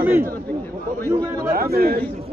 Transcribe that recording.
Me. You ran away from me.